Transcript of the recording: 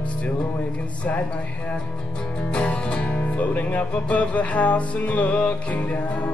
Still awake inside my head, floating up above the house and looking down.